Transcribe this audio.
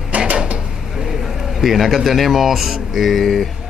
Bien, acá tenemos.